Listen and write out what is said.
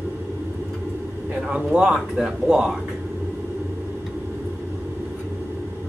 And unlock that block.